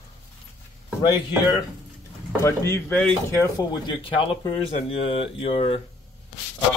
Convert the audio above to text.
Right here, but be very careful with your calipers and your.